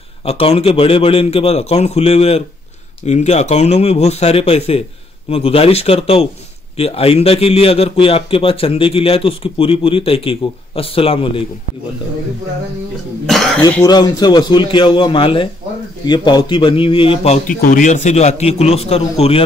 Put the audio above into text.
Account के बड़े बड़े इनके पास अकाउंट खुले हुए हैं, इनके अकाउंटों में बहुत सारे पैसे। तो मैं गुजारिश करता हूँ कि आइंदा के लिए अगर कोई आपके पास चंदे के लिए आए तो उसकी पूरी पूरी तहकीक हो। अस्सलाम वालेकुम। ये पूरा उनसे वसूल किया हुआ माल है, ये पावती बनी हुई है, ये पावती कोरियर से जो आती है, क्लोज करो कोरियर।